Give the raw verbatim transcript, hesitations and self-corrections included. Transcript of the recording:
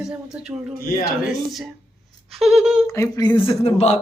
মতো চুল টুল চলে এসেছে। আমি প্রিন্সেস।